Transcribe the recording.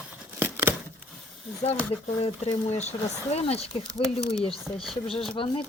Завжди, коли отримуєш рослиночки, хвилюєшся, щоб же ж вони